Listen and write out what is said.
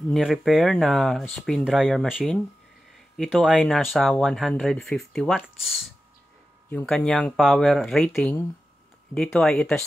Ni-repair na spin dryer machine. Ito ay nasa 150 watts. Yung kanyang power rating. Dito ay itest.